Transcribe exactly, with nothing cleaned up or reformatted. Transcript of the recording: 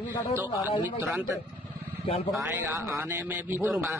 तो आदमी तुरंत आएगा, आने में भी तो।